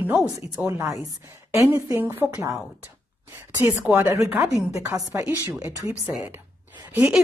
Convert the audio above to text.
Knows it's all lies, anything for clout. T-Squad regarding the Cassper issue, a tweep said. He